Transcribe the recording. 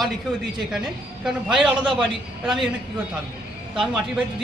লিখেও দিয়েছে এখানে, কারণ ভাইয়ের আলাদা বাড়ি, আর আমি এখানে কী করে থাকবো? তা আমি মাটির বাড়িতে।